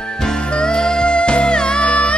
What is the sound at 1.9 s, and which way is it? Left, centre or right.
Music, left.